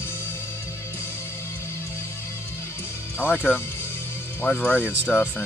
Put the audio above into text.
I like a wide variety of stuff, and